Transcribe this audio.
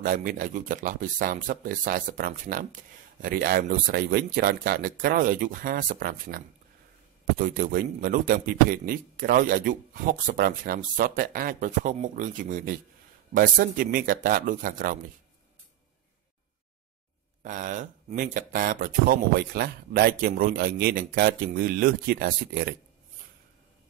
ដែលមានអាយុចន្លោះពី30ទៅ45ឆ្នាំ រីឯមនុស្សស្រីវិញច្រើនកើតនៅក្រោយអាយុ55ឆ្នាំ។ ផ្ទុយទៅវិញ មនុស្សទាំងពីរភេទនេះក្រោយអាយុ65ឆ្នាំសុទ្ធតែអាចប្រឈមមុខរឿងជំងឺនេះ បើសិនជាមានកត្តាដូចខាងក្រោមនេះ។ តើមានកត្តាប្រឈមអ្វីខ្លះដែលជំរុញឲ្យងាយនឹងកើតជំងឺលើសជាតិអាស៊ីតអេរិក?